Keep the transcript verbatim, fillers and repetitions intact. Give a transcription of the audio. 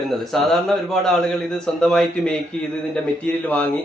വരുന്നത്. സാധാരണ ഒരുപാട് ആളുകൾ ഇത് സ്വന്തമായിട്ട് മേക്ക് ചെയ്ത് ഇതിന്റെ മെറ്റീരിയൽ വാങ്ങി.